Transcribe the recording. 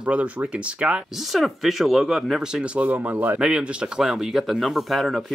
Brothers Rick and Scott. Is this an official logo? I've never seen this logo in my life. Maybe I'm just a clown, but you got the number pattern up here.